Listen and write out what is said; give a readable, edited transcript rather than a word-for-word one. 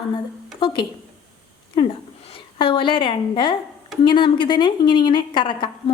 Okay, ഉണ്ടോ? അതുപോലെ 2, ഇങ്ങനെ നമുക്കിതിനെ ഇങ്ങനെ ഇങ്ങനെ കറക്കാം.